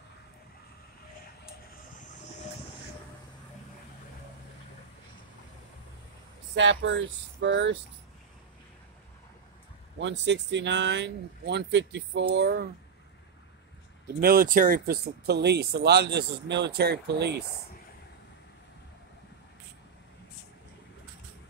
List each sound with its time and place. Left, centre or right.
6.5 s speech: right
9.9 s speech: right
14.2 s speech: right